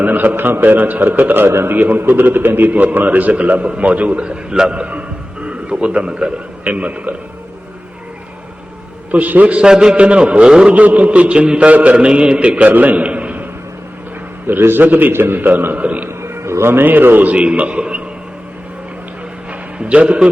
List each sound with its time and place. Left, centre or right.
0.0 s a man's voice: right
9.1 s a man's voice: right
14.4 s a man's voice: right
16.0 s music: right
17.3 s a man's voice: centre
19.5 s a sound: right